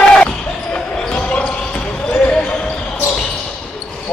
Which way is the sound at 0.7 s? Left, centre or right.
Left.